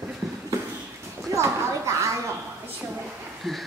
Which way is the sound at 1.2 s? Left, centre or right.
Right.